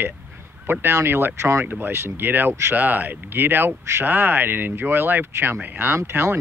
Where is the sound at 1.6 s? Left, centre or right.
Right.